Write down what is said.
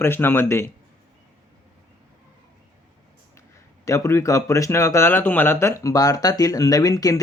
प्रश्नामध्ये. त्यापूर्वी प्रश्न कळाला तुम्हाला? तर भारतातील नवीन केंद्रीय